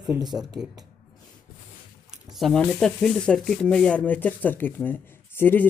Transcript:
Field circuit. सामान्यतः field circuit में या आर्मेचर सर्किट में सीरीज।